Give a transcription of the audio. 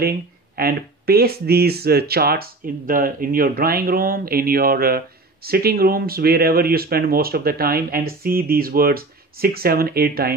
And paste these charts in your drawing room, in your sitting rooms, wherever you spend most of the time, and see these words 6, 7, 8 times.